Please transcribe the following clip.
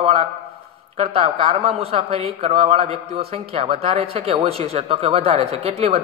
કરતાં કારમાં મુસાફરી કરવાવાળા વ્યક્તિઓ સંખ્યા વધારે છે કે ઓછી છે? તો કે વધારે છે. કેટલી?